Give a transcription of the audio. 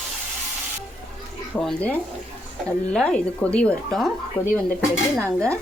இப்போ வந்து நல்லா இது கொதி வரட்டும். கொதி வந்த பிறகு நாங்கள்